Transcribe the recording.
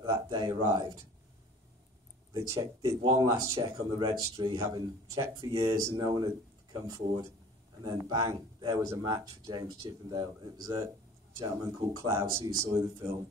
That day arrived, they did one last check on the registry, having checked for years and no one had come forward. And then bang, there was a match for James Chippendale. It was a gentleman called Klaus, who you saw in the film.